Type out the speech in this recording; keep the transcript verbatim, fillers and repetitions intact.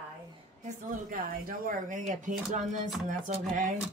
Here's the little guy. Don't worry, we're gonna get paint on this, and that's okay.